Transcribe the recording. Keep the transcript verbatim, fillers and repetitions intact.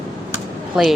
Play.